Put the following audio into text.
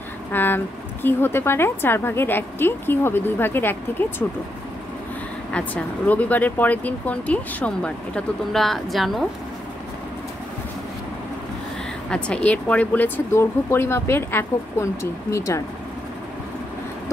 কি হতে পারে? 4 ভাগের 1টি কি হবে? 2 ভাগের 1 থেকে ছোট। আচ্ছা, রবিবারের পরের দিন কোনটি? সোমবার, এটা তো তোমরা জানো। আচ্ছা, এরপরে বলেছে দৈর্ঘ্য পরিমাপের একক কোনটি? মিটার।